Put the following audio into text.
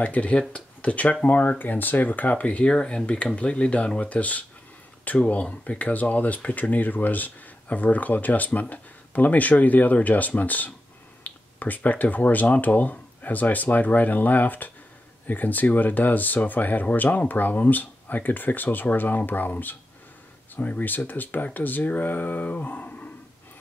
I could hit the check mark and save a copy here and be completely done with this tool, because all this picture needed was a vertical adjustment. But let me show you the other adjustments. Perspective horizontal, as I slide right and left, you can see what it does. So if I had horizontal problems, I could fix those horizontal problems. So let me reset this back to 0.